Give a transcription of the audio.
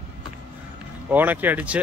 ഓണൊക്കെ അടിച്ച്.